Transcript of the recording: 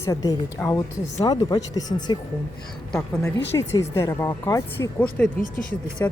А от ззаду, бачите, сінсейхон. Так, вона вішається із дерева акації, коштує 260.